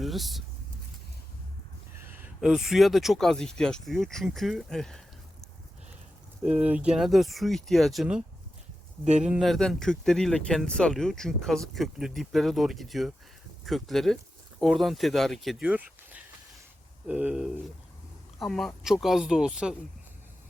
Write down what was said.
Suya da çok az ihtiyaç duyuyor. Çünkü genelde su ihtiyacını derinlerden kökleriyle kendisi alıyor. Çünkü kazık köklü, diplere doğru gidiyor kökleri. Oradan tedarik ediyor. Ama çok az da olsa.